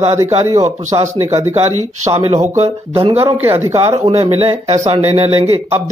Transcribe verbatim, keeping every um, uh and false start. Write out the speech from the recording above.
पदाधिकारी और प्रशासनिक अधिकारी शामिल होकर धनगरों के अधिकार उन्हें मिले, ऐसा निर्णय लेंगे। अब।